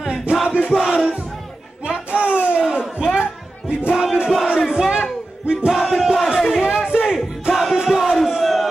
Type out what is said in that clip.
Popping bottles. What? Oh. What? We popping bottles. What? We popping bottles. Say what? Say it. Popping bottles.